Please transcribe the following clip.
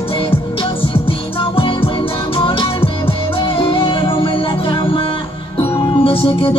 Yo sin ti no vuelvo a enamorarme, bebé. Pero en la cama, desde que.